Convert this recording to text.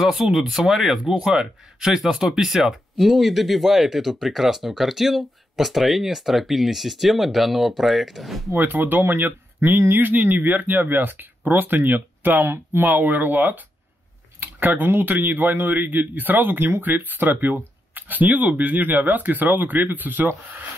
Засунут саморез, глухарь, 6 на 150. Ну и добивает эту прекрасную картину построение стропильной системы данного проекта. У этого дома нет ни нижней, ни верхней обвязки. Просто нет. Там мауэрлат, как внутренний двойной ригель, и сразу к нему крепится стропил. Снизу, без нижней обвязки, сразу крепится все.